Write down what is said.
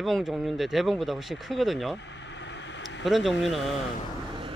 대봉 종류인데 대봉보다 훨씬 크거든요. 그런 종류는.